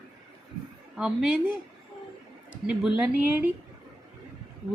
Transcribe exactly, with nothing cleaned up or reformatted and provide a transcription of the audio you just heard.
అమ్మేది? నీ బుల్లని ఏడి?